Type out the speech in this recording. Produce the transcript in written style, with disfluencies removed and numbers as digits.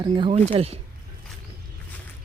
பாருங்க ஊஞ்சல்.